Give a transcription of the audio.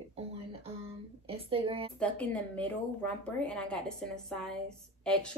On Instagram. Stuck in the Middle romper, and I got this in a size extra.